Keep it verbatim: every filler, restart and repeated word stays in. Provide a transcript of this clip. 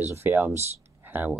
Of films have.